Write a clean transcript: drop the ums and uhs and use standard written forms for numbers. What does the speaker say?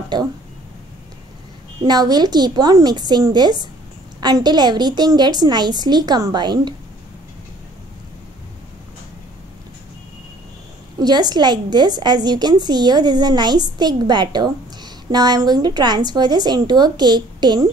Now we'll keep on mixing this until everything gets nicely combined. Just like this, as you can see here, this is a nice thick batter. Now I am going to transfer this into a cake tin.